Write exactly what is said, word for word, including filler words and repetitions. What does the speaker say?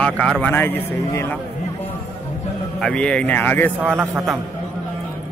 Car बनाए जी सही है ना। अब ये आगे सवाल ख़त्म।